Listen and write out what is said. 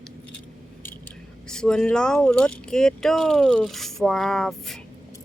ส่วนเรารถเกเตอร์ฟาฟ